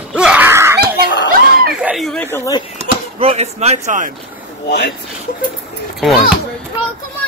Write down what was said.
You can't even make a lake. Bro, it's nighttime. What? Come on. Bro, come on.